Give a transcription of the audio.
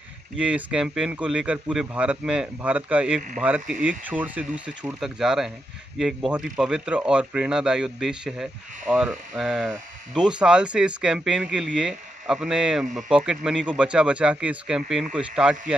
ये इस कैंपेन को लेकर पूरे भारत में, भारत के एक छोर से दूसरे छोर तक जा रहे हैं। ये एक बहुत ही पवित्र और प्रेरणादायी उद्देश्य है और 2 साल से इस कैंपेन के लिए अपने पॉकेट मनी को बचा बचा के इस कैंपेन को स्टार्ट किया।